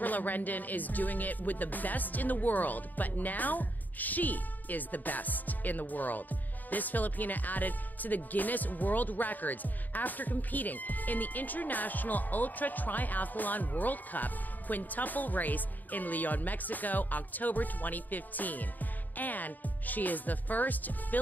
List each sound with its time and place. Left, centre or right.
0.0 s speech: left